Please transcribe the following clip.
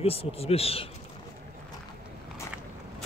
35.